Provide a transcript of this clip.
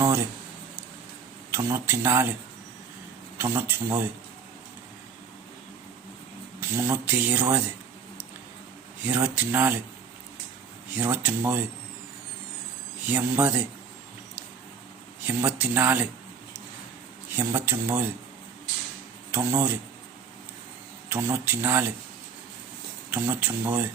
100, 94, 99, 320, 24, 29, 80, 84, 89, 90, 94, 99.